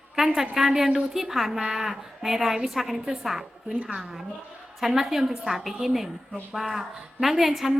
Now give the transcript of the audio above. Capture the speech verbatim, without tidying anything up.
การจัดการเรียนรู้ที่ผ่านมาในรายวิชาคณิตศาสตร์พื้นฐาน ชั้นมัธยมศึกษาปีที่ หนึ่ง พบว่านักเรียนชั้น